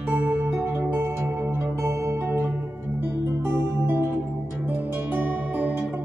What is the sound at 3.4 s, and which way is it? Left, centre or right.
Music, right.